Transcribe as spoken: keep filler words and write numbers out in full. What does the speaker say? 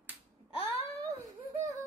Oh!